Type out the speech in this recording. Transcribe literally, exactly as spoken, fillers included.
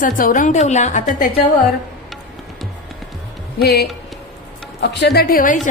चौरंग ठेवला. आता त्याच्यावर हे अक्षदा ठेवायच्या.